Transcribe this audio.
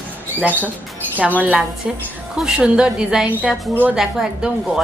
দেখো কেমন লাগছে, খুব সুন্দর ডিজাইনটা, পুরো দেখো একদম।